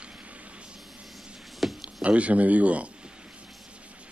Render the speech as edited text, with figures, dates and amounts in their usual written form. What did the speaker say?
A veces me digo,